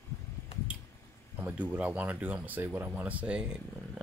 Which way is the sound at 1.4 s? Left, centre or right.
Right.